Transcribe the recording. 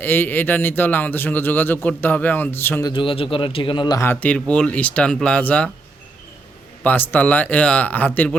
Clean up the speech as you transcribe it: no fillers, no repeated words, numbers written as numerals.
এটা নিতে হলে আমাদের সঙ্গে যোগাযোগ করতে হবে। আমাদের সঙ্গে যোগাযোগ করার ঠিকানা হলো হাতিরপুল ইস্টার্ন প্লাজা, পাঁচতলা, হাতিরপুল।